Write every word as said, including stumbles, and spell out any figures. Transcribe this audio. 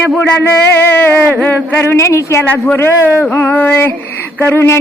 बुडाल, करुण्याने केला जोर, करुण्या.